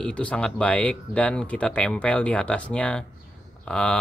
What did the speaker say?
Itu sangat baik, dan kita tempel di atasnya.